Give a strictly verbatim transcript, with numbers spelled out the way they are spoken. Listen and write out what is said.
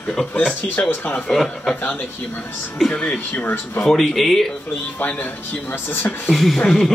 This t-shirt was kind of funny. I found it humorous. It's gonna be a humorous bone. forty-eight. Hopefully you find it humorous as well.